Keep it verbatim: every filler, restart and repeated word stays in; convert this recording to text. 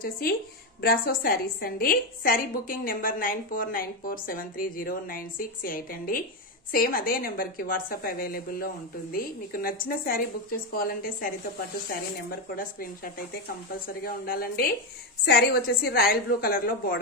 వచ్చేసి బ్రాసో శారీస్ అండి. Saree booking number nine four nine four seven three zero nine six eight అండి. Same అదే నెంబర్కి వాట్సాప్ అవైలబుల్లో ఉంటుంది. మీకు నచ్చిన శారీ బుక్ చేసుకోవాలంటే శారీతో పాటు శారీ నెంబర్ కూడా స్క్రీన్ షాట్ అయితే కంపల్సరీగా ఉండాలండి. శారీ వచ్చేసి royal blue colour లో బార్డర్.